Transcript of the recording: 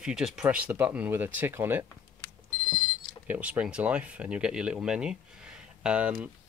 If you just press the button with a tick on it, it will spring to life and you'll get your little menu.